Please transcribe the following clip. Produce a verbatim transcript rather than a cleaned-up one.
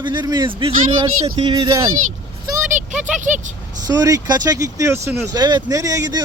Bilir miyiz? Biz Üniversite T V'den. Surik, Surik kaçakik. Surik kaçakik diyorsunuz. Evet, nereye gidiyorsunuz?